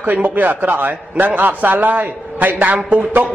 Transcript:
ឃើញមុខវាអាក្រក់ហើយនឹងអត់សីលហើយ ហើយដាំពូជទុក។